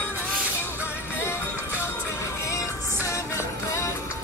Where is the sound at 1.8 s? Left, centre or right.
Left.